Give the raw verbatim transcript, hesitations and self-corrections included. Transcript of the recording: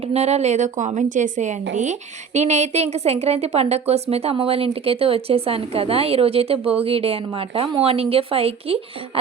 ఉంటున్నారా లేదో కామెంట్ చేసేయండి. నేనైతే ఇంకా సంక్రాంతి పండగ కోసం అయితే అమ్మ వాళ్ళ ఇంటికి అయితే వచ్చేసాను కదా. ఈరోజైతే భోగి డే అనమాట. మార్నింగే ఫైవ్కి.